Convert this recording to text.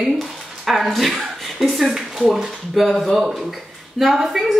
And this is called Vogue. Now the things